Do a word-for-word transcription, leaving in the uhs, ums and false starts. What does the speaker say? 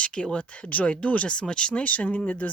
От Джой дуже смачний, ще він не.